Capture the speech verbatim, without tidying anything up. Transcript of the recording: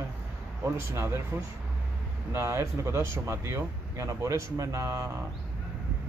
Όλους τους συναδέλφους να έρθουν κοντά στο σωματείο για να μπορέσουμε να